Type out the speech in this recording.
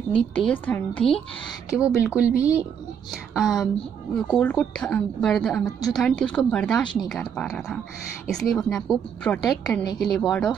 इतनी तेज़ ठंड थी कि वो बिल्कुल भी कोल्ड को जो ठंड थी उसको बर्दाश्त नहीं कर पा रहा था। इसलिए वो अपने आप को प्रोटेक्ट करने के लिए, वार्ड ऑफ।